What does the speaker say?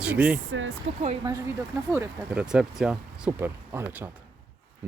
Drzwi. Z pokoju masz widok na fury wtedy. Recepcja. Super, ale czad.